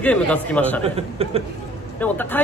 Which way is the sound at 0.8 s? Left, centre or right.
Centre.